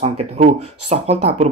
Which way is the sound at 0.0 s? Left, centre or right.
Right.